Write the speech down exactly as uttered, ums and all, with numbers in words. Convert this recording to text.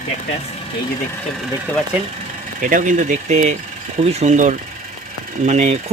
Cactus, এই যে দেখতে দেখতে পাচ্ছেন, এটাও কিন্তু দেখতে খুবই সুন্দর, মানে খুব।